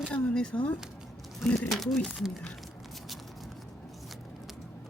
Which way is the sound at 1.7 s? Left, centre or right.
Centre.